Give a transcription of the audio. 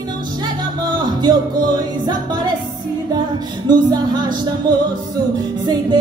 Não chega a morte ou coisa parecida, nos arrasta, moço, sem ter.